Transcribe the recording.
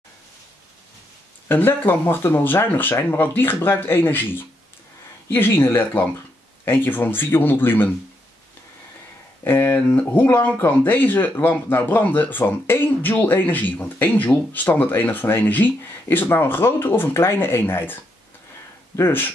Een ledlamp mag dan wel zuinig zijn, maar ook die gebruikt energie. Hier zie je een ledlamp, eentje van 400 lumen. En hoe lang kan deze lamp nou branden van 1 joule energie? Want 1 joule, standaard eenheid van energie, is dat nou een grote of een kleine eenheid? Dus